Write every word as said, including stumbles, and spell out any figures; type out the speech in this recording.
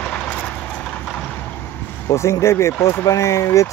Posing Dave, eh, post ba ni Witch?